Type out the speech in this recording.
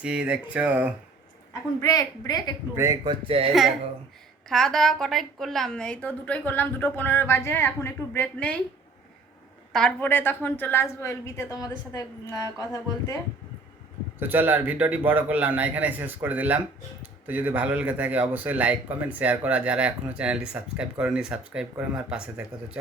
দেখছো? এখন break, break একটু। ব্রেক হচ্ছে, এই দেখো। খাওয়া দাওয়া কটাই করলাম? এই তো দুটোই করলাম, 2:15 বাজে। এখন একটু ব্রেক নেই, তারপরে তখন চলে আসবো এলবিতে তোমাদের সাথে কথা বলতে। তো চলো, আর ভিডিওটি বড় করলাম না, এখানে শেষ করে দিলাম। তো যদি ভালো লেগে থাকে অবশ্যই like, comment, share করা। যারা এখনও চ্যানেলটি সাবস্ক্রাইব করেনি, সাবস্ক্রাইব করে আমার পাশে দেখো। তো চলো।